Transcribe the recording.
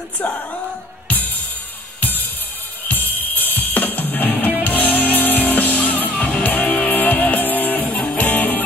จ๋า